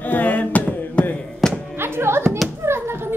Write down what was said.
Aduh, oto ne pura na kani.